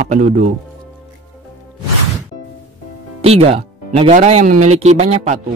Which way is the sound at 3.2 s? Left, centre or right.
Centre.